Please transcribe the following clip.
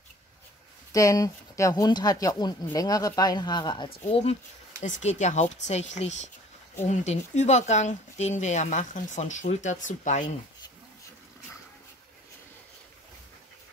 Denn der Hund hat ja unten längere Beinhaare als oben. Es geht ja hauptsächlich um den Übergang, den wir ja machen von Schulter zu Bein.